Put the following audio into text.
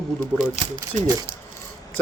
Буду брати, ці ні.